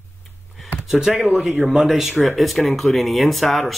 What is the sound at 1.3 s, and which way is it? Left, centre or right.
Speech, right.